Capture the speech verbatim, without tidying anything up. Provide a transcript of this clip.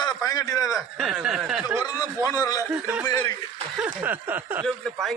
பயங்கட்டிடாத. ஒரு தான் போன் வரல, நிம்மதியா இருக்கு. பயங்கர.